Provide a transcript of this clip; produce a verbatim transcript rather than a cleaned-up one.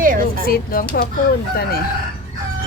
ลูกศิษย์หลวงพ่อคูณตอนนี้